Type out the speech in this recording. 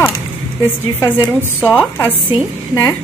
Decidi fazer um só, assim, né?